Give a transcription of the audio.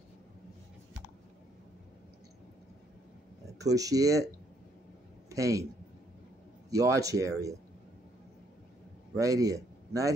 I push here, pain. The arch area. Right here. Not